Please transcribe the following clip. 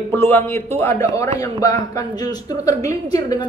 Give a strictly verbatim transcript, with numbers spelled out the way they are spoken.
Peluang itu ada orang yang bahkan justru tergelincir dengan